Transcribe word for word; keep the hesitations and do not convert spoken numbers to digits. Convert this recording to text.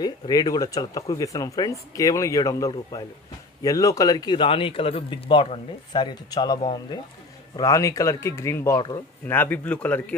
Rate కూడా చాలా తక్కువగా ఇస్తున్నాం ఫ్రెండ్స్, కేవలం ఏడు వందల రూపాయలు. ఎల్లో కలర్కి రాణి colour big border అండి. శారీ అయితే చాలా బాగుంది. రాణి కలర్కి green border, navy blue కలర్కి.